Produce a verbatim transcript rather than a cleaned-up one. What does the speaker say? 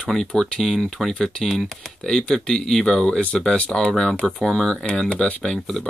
twenty fourteen, twenty fifteen, the eight fifty Evo is the best all-around performer and the best bang for the buck.